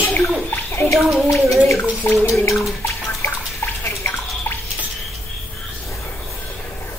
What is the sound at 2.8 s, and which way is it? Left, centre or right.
Bathtub, left.